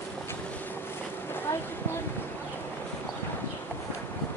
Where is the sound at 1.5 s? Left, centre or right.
Left.